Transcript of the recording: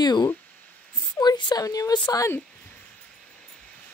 You. 47, you have a son.